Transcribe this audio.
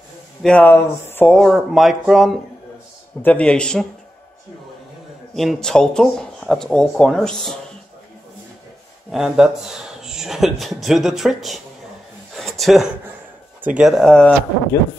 We have 4 micron deviation in total at all corners, and that should do the trick to get a good.